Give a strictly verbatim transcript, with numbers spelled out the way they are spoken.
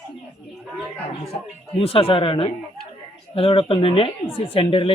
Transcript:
മൂസ സാറാണ്. അതോടൊപ്പം തന്നെ സെൻറ്ററിലെ.